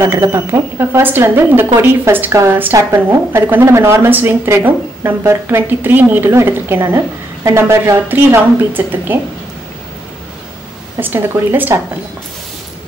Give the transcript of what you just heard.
பண்ணுறதை பார்ப்போம். இப்போ ஃபர்ஸ்ட் வந்து இந்த கொடி ஃபர்ஸ்ட் ஸ்டார்ட் பண்ணுவோம். அதுக்கு வந்து நம்ம நார்மல் ஸ்விங் த்ரெட்டும் நம்பர் 23 நீடிலும் எடுத்திருக்கேன் நான். And number 3 round beads எடுத்திருக்கேன். ஃபஸ்ட் இந்த கொடியில் ஸ்டார்ட் பண்ணலாம்.